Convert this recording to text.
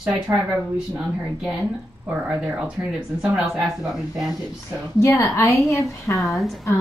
Should I try Revolution on her again, or are there alternatives? And someone else asked about Advantage, so. Yeah, I have had.